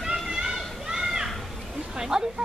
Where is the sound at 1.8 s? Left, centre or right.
Centre.